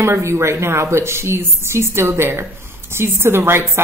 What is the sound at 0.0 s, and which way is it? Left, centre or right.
Speech, right.